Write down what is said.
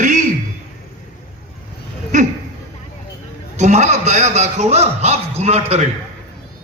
गरीब. तुम्हाला दया दाखवणं हाच गुन्हा ठरेल.